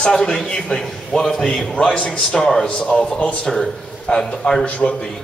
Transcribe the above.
Saturday evening, one of the rising stars of Ulster and Irish rugby.